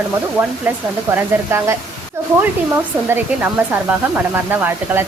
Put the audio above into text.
பண்ணும்போது 1+ வந்து குறைஞ்சிருக்காங்க. So whole team of சுந்தரிக்கு நம்ம சார்பாக மனமார்ந்த வாழ்த்துக்களை.